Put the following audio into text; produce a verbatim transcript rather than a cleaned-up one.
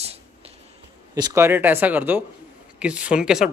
इसका रेट ऐसा कर दो कि सुन के सब।